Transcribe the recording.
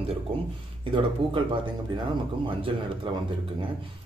இருக்கும். இதோட பூக்கள் பார்த்தீங்க அப்படின்னா நமக்கு மஞ்சள் நிறத்தில் வந்து இருக்குங்க.